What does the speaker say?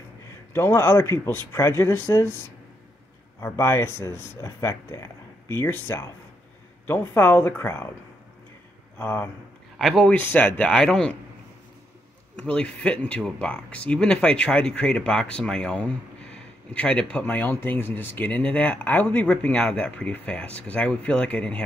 Don't let other people's prejudices or biases affect that. Be yourself. Don't follow the crowd. I've always said that I don't really fit into a box. Even if I tried to create a box of my own and try to put my own things and just get into that, I would be ripping out of that pretty fast because I would feel like I didn't have